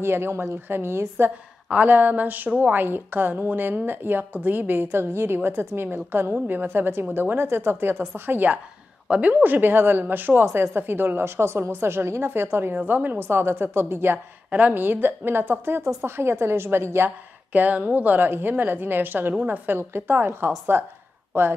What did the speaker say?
اليوم الخميس على مشروع قانون يقضي بتغيير وتتميم القانون بمثابة مدونة التغطية الصحية. وبموجب هذا المشروع سيستفيد الأشخاص المسجلين في إطار نظام المساعدة الطبية راميد من التغطية الصحية الإجبارية كنظرائهم الذين يشتغلون في القطاع الخاص.